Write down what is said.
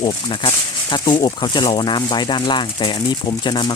อบนะครับ ถ้าตู้อบเขาจะหล่อน้ำไว้ด้านล่าง แต่อันนี้ผมจะนำมา